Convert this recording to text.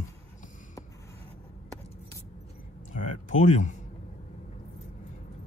All right, podium.